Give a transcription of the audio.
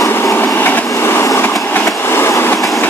(no speech)